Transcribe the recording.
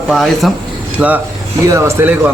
പായസം ഇതാ ഈ അവസ്ഥയിലേക്ക്.